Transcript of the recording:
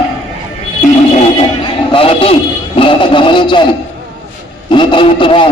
TDP ప్రభుత్వం. కాబట్టి మీరంతా గమనించాలి, ఏ ప్రభుత్వమో.